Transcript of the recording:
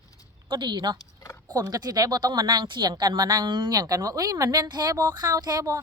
ก็ดีเนาะ คนก็สิได้บ่ต้องมานั่งเถียงกันมานั่งหยังกันว่าเอ้ยมันแม่นแท้บ่ข่าวแท้บ่